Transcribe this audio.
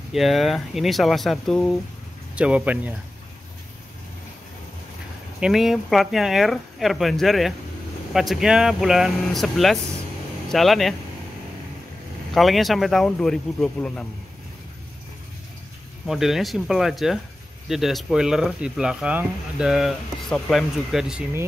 Ya, ini salah satu jawabannya. Ini platnya R Banjar ya. Pajaknya bulan 11 jalan ya. Kalengnya sampai tahun 2026. Modelnya simple aja. Dia ada spoiler di belakang, ada stop lamp juga di sini.